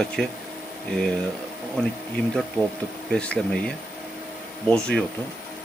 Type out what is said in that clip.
Ki 12, 24 voltluk beslemeyi bozuyordu.